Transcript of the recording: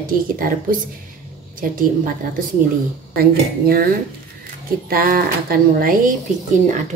Jadi kita rebus jadi 400 ml. Selanjutnya kita akan mulai bikin adonan.